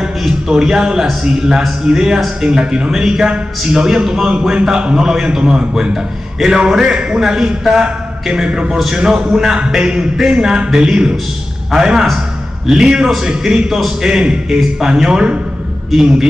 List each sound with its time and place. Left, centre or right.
0.5 s a man's voice: centre